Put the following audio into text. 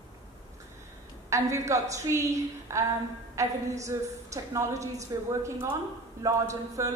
And we've got three avenues of technologies we're working on: large and